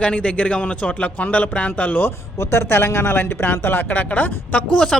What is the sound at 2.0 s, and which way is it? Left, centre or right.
A woman's voice, left.